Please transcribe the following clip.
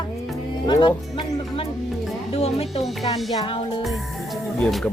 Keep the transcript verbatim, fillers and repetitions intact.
มัน โอ้ มันมันดวงไม่ตรงกันอย่าเอาเลย ยืมกับ